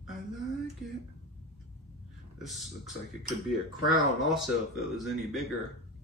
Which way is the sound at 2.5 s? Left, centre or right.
Centre.